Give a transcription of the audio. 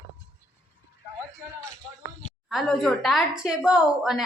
હાલો, જો ટાઢ છે બહુ અને.